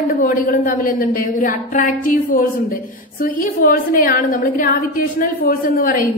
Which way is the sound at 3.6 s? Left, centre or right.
Left.